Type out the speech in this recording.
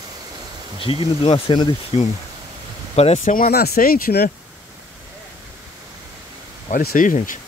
Digno de uma cena de filme. Parece ser uma nascente, né? Olha isso aí, gente.